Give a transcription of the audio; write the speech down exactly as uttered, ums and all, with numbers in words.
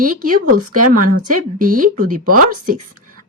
B cube whole square মানে হচ্ছে b to the power six.